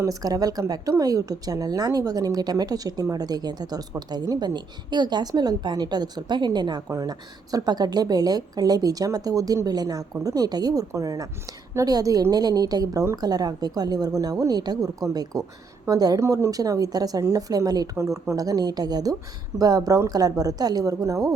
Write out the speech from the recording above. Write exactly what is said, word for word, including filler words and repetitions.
ನಮಸ್ಕಾರ, welcome back to my YouTube channel. ನಾನಿವಾಗ ನಿಮಗೆ ಟೊಮೆಟೊ ಚಟ್ನಿ ಮಾಡೋದು ಹೇಗೆ ಅಂತ ತೋರಿಸ್ಕೊಡ್ತಾ ಇದ್ದೀನಿ, ಬನ್ನಿ. ಈಗ ಗ್ಯಾಸ್ ಮೇಲೆ ಒಂದು ಪ್ಯಾನ್ ಇಟ್ಟು ಅದಕ್ಕೆ ಸ್ವಲ್ಪ ಎಣ್ಣೆನ ಹಾಕೊಳ್ಳೋಣ. ಸ್ವಲ್ಪ ಕಡಲೆಬೇಳೆ, ಕಡಲೆ ಬೀಜ ಮತ್ತು ಉದ್ದಿನ ಬೇಳೆನ ಹಾಕ್ಕೊಂಡು ನೀಟಾಗಿ ಹುರ್ಕೊಳ್ಳೋಣ. ನೋಡಿ, ಅದು ಎಣ್ಣೆಲೆ ನೀಟಾಗಿ ಬ್ರೌನ್ ಕಲರ್ ಆಗಬೇಕು, ಅಲ್ಲಿವರೆಗೂ ನಾವು ನೀಟಾಗಿ ಹುರ್ಕೊಬೇಕು. ಒಂದು ಎರಡು ಮೂರು ನಿಮಿಷ ನಾವು ಈ ಥರ ಸಣ್ಣ ಫ್ಲೇಮಲ್ಲಿ ಇಟ್ಕೊಂಡು ಹುರ್ಕೊಂಡಾಗ ನೀಟಾಗಿ ಅದು ಬ ಬ್ರೌನ್ ಕಲರ್ ಬರುತ್ತೆ. ಅಲ್ಲಿವರೆಗೂ ನಾವು.